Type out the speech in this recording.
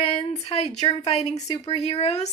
Friends, hi germ fighting superheroes.